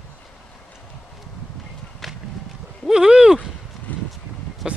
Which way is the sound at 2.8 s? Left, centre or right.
Centre.